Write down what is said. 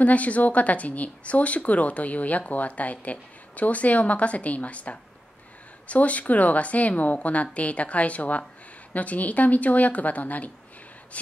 な酒造家たちに総宿老という役を与えて調整を任せていました。総宿老が政務を行っていた会所は、後に伊丹町役場となり、